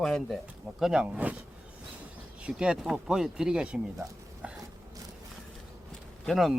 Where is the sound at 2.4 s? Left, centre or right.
Centre.